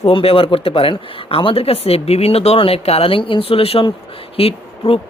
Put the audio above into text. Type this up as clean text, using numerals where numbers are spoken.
Foam ব্যবহার করতে পারেন। আমাদের কাছে বিভিন্ন ধরনের colouring insulation, heat proof.